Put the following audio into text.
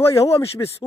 شوية، هو مش بسهولة.